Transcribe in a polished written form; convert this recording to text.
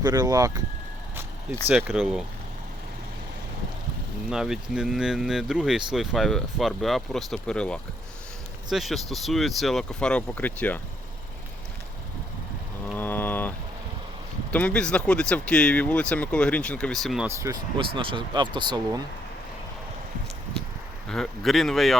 Перелак і це крило. Навіть не другий слой фарби, а просто перелак. Це що стосується лакофарбового покриття. Автомобіль знаходиться в Києві, вулиця Миколи Грінченка, 18. Ось наш автосалон. Greenway.